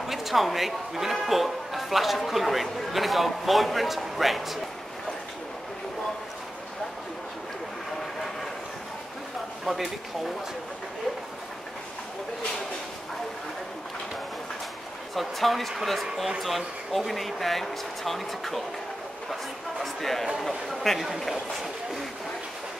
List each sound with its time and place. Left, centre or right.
0.0 s speech: centre
9.7 s speech: centre
15.1 s speech: centre
19.8 s speech: centre